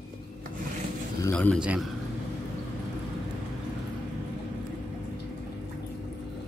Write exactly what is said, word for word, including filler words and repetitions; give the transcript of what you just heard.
Rồi mình xem.